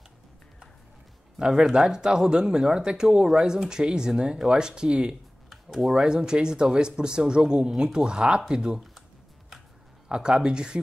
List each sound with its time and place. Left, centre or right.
1.4 s speech: centre
5.5 s speech: centre
10.0 s speech: centre